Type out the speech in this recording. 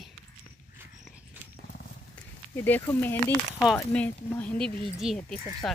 ये देखो मेहंदी, हाँ, मेहंदी भीजी हती सब।